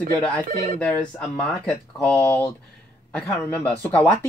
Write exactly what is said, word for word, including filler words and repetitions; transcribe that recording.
To go to, I think there's a market called, I can't remember, Sukawati.